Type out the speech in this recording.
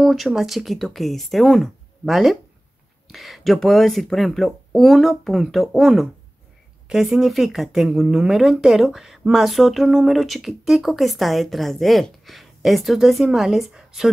Mucho más chiquito que este 1, ¿vale? Yo puedo decir, por ejemplo, 1.1. ¿Qué significa? Tengo un número entero más otro número chiquitico que está detrás de él. Estos decimales son